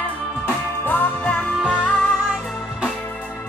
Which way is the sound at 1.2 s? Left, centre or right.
Left.